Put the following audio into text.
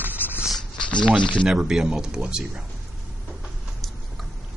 1 can never be a multiple of 0.